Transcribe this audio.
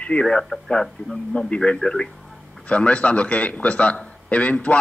Attaccanti, non di venderli. Fermo restando che questa eventuale